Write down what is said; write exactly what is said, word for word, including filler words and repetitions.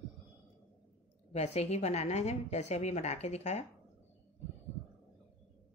वैसे ही बनाना है जैसे अभी बना के दिखाया।